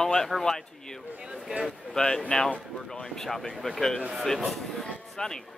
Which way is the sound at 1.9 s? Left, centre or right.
Centre.